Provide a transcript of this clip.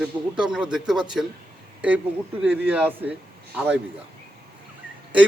এই পুকুরটা আপনারা দেখতে পাচ্ছেন, এই পুকুরটির এরিয়া আছে 2.5 বিঘা। এই